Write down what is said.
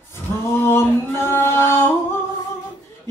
From now on.